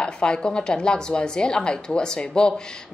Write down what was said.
Fai kawnga tan lak zual zel a ngaih thu a sawi bawk.